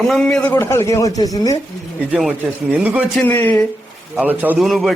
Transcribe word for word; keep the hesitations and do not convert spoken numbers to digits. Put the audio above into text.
మరణం మీద కూడా వాళ్ళకి ఏమొచ్చేసింది? విజయం వచ్చేసింది. ఎందుకు వచ్చింది? వాళ్ళ చదువును బట్టి.